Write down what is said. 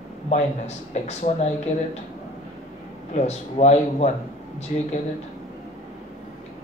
Minus x1 I caret plus y1 j caret.